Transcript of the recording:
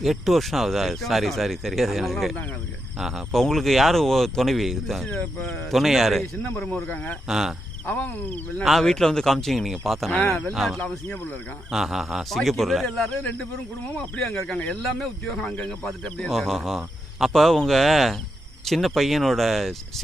8 வருஷம் ஆகுதா? Sorry sorry, தெரியாது எனக்கு. வந்தாங்க அதுக்கு. ஆஹா, இப்போ உங்களுக்கு யார் துணைவி? இப்போ துணை யார்? சின்ன மருமக இருக்காங்க. ஆ. அவன் வெளிநாட்டுல. வீட்டில் வந்து காமிச்சிங்க நீங்கள், பார்த்தேன் நான். வெளிநாட்டில் அவன் சிங்கப்பூர்ல இருக்கான். ஆஹா, சிங்கப்பூரில். எல்லாரும் ரெண்டு பேரும் குடும்பமும் அப்படியே அங்கே இருக்காங்க. எல்லாமே உத்தியோகம் அங்கங்கே பார்த்துட்டு அப்படியே இருக்காங்க. ஓஹோஹோ. அப்போ உங்கள் சின்ன பையனோட.